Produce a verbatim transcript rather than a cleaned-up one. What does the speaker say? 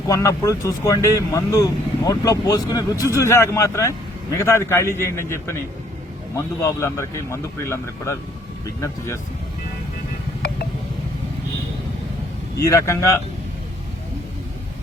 కొన్నప్పుడు చూసుకోండి, మందు నోట్లో పోసుకుని రుచి చూశాక మాత్రమే మిగతాది ఖాళీ చేయండి అని చెప్పని మందు బాబులందరికీ, మందు ప్రియులందరికీ కూడా విజ్ఞప్తి చేస్తుంది. ఈ రకంగా.